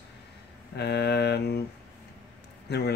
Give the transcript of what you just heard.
And then we're going